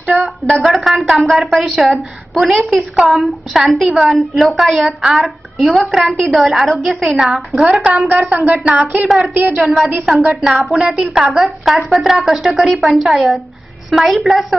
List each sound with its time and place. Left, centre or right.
0.6 s a woman's voice: centre
8.1 s a woman's voice: right
9.0 s a woman's voice: centre
9.3 s a woman's voice: right
9.6 s a woman's voice: centre